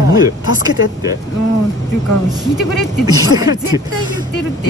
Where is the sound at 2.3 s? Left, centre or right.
Centre.